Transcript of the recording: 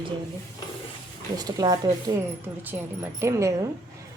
చేయాలి. Just cloth పెట్టి తుడిచేయాలి, మట్టి ఏం లేదు.